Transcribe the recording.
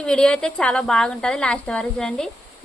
Video అయితే చాలా బాగుంటుంది, లాస్ట్ వరకు చూడండి.